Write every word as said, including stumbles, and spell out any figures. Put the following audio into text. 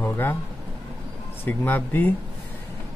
होगा sigma B.